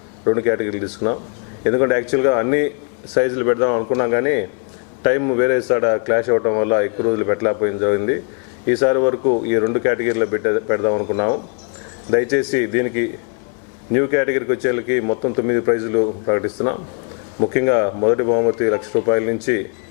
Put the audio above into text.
రెండు కేటగిరీలు తీసుకున్నాం. ఎందుకంటే యాక్చువల్గా అన్ని సైజులు పెడదాం అనుకున్నాం, కానీ టైం వేరే సాడ క్లాష్ అవ్వటం వల్ల ఎక్కువ రోజులు పెట్టలేకపోయింది జరిగింది. ఈసారి వరకు ఈ రెండు కేటగిరీలో పెడదాం అనుకున్నాము. దయచేసి దీనికి న్యూ కేటగిరీకి వచ్చేళ్ళకి మొత్తం 9 ప్రైజులు ప్రకటిస్తున్నాం. ముఖ్యంగా మొదటి బహుమతి ₹1,00,000 నుంచి.